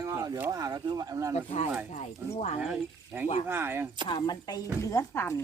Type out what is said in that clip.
เดี๋ยวหาก็ซื้อใหม่นั่น ก็ใช่ ซื้อใหม่ ใช่ถึงว่าไง แผง25เอง ถ้ามันไปเหลือสั่น